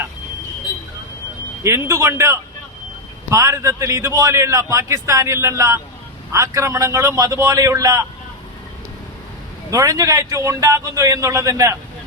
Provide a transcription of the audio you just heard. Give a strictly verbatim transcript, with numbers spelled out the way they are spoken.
എന്തുകൊണ്ട് ഭാരതത്തിൽ ഇതുപോലെയുള്ള പാകിസ്ഥാനിലുള്ള ആക്രമണങ്ങളും അതുപോലെയുള്ള നുഴഞ്ഞുകയറ്റവും ഉണ്ടാകുന്നു എന്നുള്ളതിന്.